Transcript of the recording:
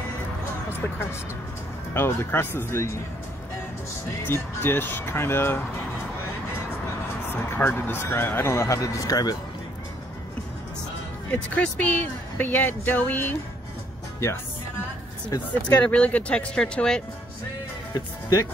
How's the crust? Oh, the crust is the deep dish kind of. It's like hard to describe. I don't know how to describe it. It's crispy, but yet doughy. Yes. It's got a really good texture to it. It's thick.